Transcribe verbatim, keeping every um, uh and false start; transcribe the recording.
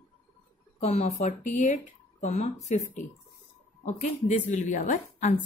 comma forty-eight comma fifty. Okay, this will be our answer.